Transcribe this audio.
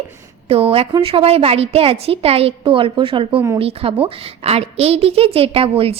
তো এখন সবাই বাড়িতে আছি, তাই একটু অল্প স্বল্প মুড়ি খাবো। আর এই দিকে যেটা বলছি।